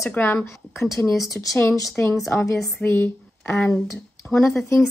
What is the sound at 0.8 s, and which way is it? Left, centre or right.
Speech, left.